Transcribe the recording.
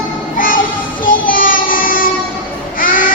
പക്ഷികളും.